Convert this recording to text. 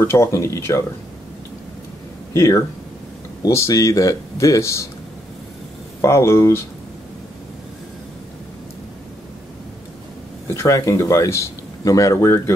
We're talking to each other. Here, we'll see that this follows the tracking device no matter where it goes.